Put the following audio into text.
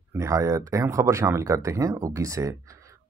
निहायत अहम खबर शामिल करते हैं उग्गी से।